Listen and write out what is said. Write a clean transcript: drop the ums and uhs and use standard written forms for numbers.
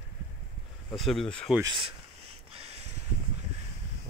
Особенно если хочется.